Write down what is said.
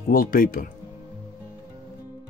Wallpaper.